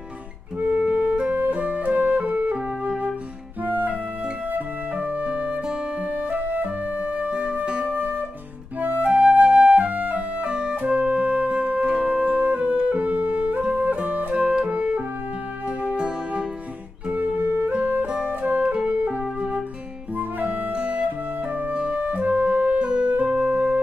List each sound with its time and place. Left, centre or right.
0.6 s music: right
3.6 s music: right
4.5 s flute: right
5.2 s music: right
6.4 s music: right
7.2 s music: right
8.8 s flute: right
12.9 s music: right
14.3 s music: right
15.8 s music: right
17.1 s music: right
19.0 s music: centre
20.2 s music: right
23.2 s music: right